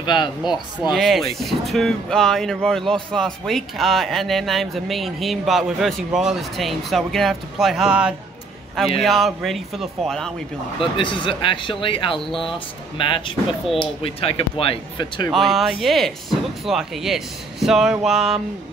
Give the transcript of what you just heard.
Loss last week. Two in a row loss last week, and their names are me and him, but we're versing Riley's team, so we're going to have to play hard, and we are ready for the fight, aren't we, Billy? But this is actually our last match before we take a break for 2 weeks. Yes, it looks like it, yes. So,